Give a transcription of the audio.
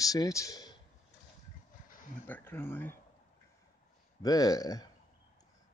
See it in the background there? There.